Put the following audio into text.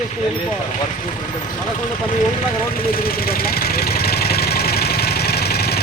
11, 12 గంటల రోడ్ల మీద తిరుగుతుంటే.